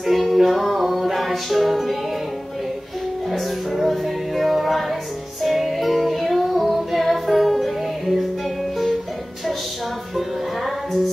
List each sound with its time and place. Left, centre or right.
0.0 s music: centre
3.3 s music: centre
10.1 s music: centre